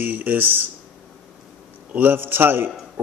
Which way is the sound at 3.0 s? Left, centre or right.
Right.